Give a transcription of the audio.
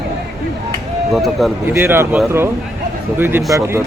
গতকাল ঈদের আর মাত্র 2 দিন বাকি। সদর।